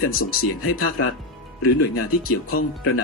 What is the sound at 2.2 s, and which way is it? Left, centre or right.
Speech, centre.